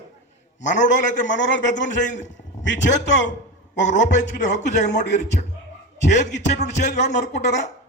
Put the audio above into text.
మనవడో లేకపోతే మనవరాలు పెద్ద మనిషి అయింది, మీ చేతితో ఒక రూపాయి ఇచ్చుకునే హక్కు జగన్మోహన్ గారు ఇచ్చాడు. చేతికి ఇచ్చేటువంటి చేతిలో నరుక్కుంటారా?